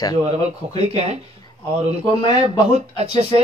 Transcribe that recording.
जो अरवल खोखड़ी के हैं, और उनको मैं बहुत अच्छे से।